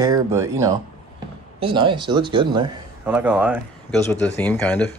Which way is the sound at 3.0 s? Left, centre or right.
Centre.